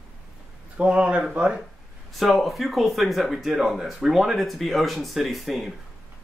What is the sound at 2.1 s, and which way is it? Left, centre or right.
Speech, centre.